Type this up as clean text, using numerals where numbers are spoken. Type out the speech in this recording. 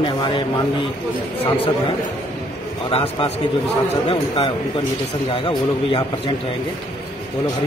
हमारे माननीय सांसद हैं और आसपास के जो भी सांसद हैं उनको इन्विटेशन जाएगा, वो लोग भी यहाँ प्रेजेंट रहेंगे। वो लोग।